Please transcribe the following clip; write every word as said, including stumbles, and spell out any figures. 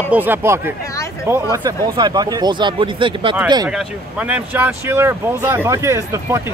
Bullseye Bucket. Bull, what's that, Bullseye Bucket? Bullseye, what do you think about the game? All right, I got you. My name's John Sheeler. Bullseye Bucket is the fucking